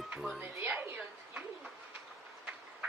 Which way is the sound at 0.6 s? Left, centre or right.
Right.